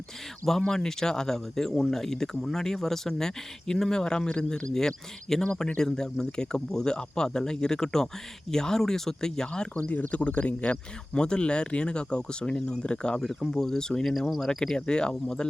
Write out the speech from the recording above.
வாமா நிஷா, அதாவது உன்னை இதுக்கு முன்னாடியே வர சொன்னேன், இன்னுமே வராமல் இருந்திருந்தே, என்னம்மா பண்ணிட்டு இருந்த அப்படின்னு வந்து கேட்கும்போது, அப்பா அதெல்லாம் இருக்கட்டும், யாருடைய சொத்தை யாருக்கு வந்து எடுத்து கொடுக்குறீங்க? முதல்ல ரேணுகாக்காவுக்கு சுயநினைவு வந்திருக்கா? அப்படி இருக்கும்போது சுயநினைவும் வர கிடையாது. அவள் முதல்ல.